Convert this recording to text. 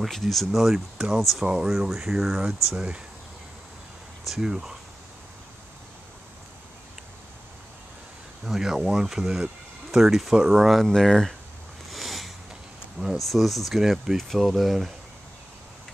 We could use another downspout right over here, I'd say, too. I only got one for that 30-foot run there. So this is going to have to be filled in.